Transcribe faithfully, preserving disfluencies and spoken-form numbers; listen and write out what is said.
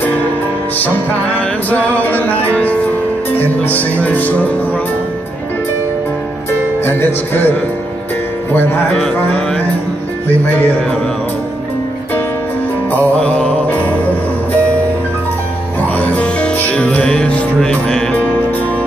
Sometimes all the night can seem so long, and it's good when I finally make it home. All alone while she lays dreaming.